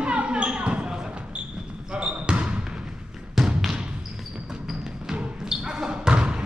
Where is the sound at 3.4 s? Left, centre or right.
Centre.